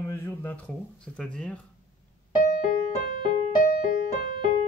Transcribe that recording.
Mesure de l'intro, c'est-à-dire.